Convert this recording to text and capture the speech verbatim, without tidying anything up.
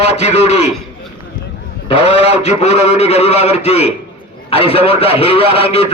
ची जोडी, ढवळगावची पोरं दोन्ही गरीबावरची आणि समोरचा हिरव्या रांगेचा.